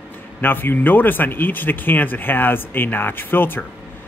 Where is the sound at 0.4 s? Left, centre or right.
Left.